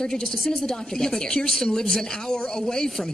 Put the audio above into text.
Surgery just as soon as the doctor gets here. But Kirsten lives an hour away from